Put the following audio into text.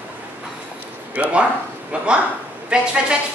You want more? You want more? Fetch, fetch, fetch.